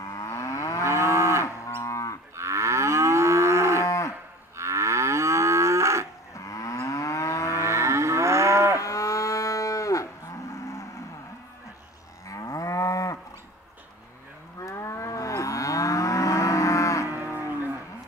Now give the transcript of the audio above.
(no speech)